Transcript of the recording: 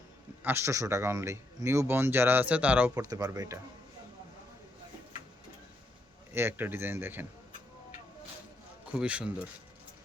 800 টাকা only. New বন যারা আছে তারাও পড়তে পারবে এটা। এই একটা ডিজাইন দেখেন, খুবই সুন্দর।